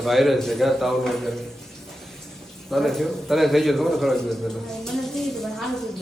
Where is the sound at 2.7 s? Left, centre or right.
Centre.